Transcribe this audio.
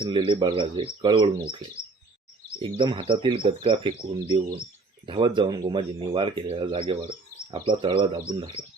बाळराजे कळवळून उठले. एकदम हातातील गतका फेकून देऊन धावत जाऊन गोमाजींनी वार केलेल्या जागेवर आपला तळवा दाबून धरला.